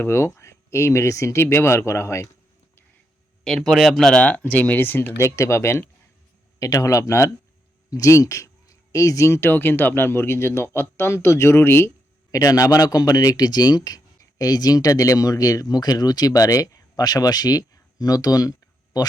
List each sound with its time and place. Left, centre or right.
0.0 s speech: left
3.4 s speech: centre
4.2 s speech: left
6.6 s speech: left
12.3 s speech: left